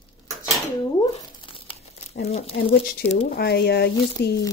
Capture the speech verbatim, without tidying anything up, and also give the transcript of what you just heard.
Two, and, and which two? I uh, used the